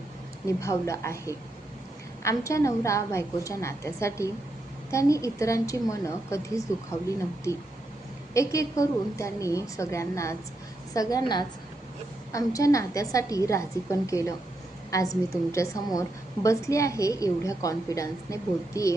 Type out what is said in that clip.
निभावलं आहे. आमच्या नवरा बायकोच्या नात्यासाठी त्यांनी इतरांची मनं कधीच दुखावली नव्हती. एक एक करून त्यांनी सगळ्यांनाच सगळ्यांनाच आमच्या नात्यासाठी राजी पण केलं. आज मी तुमच्यासमोर बसले आहे, एवढ्या कॉन्फिडन्सने बोलतीये.